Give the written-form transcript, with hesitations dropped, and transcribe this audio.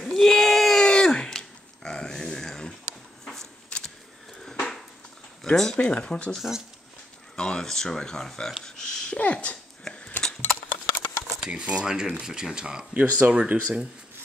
Yeah! Yeah. Do I have to pay life points to this guy? I only have destroyed by card effect. Shit! Taking 450 on top. You're still reducing.